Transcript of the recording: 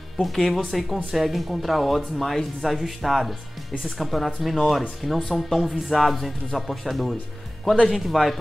Porque você consegue encontrar odds mais desajustadas. Esses campeonatos menores, que não são tão visados entre os apostadores. Quando a gente vai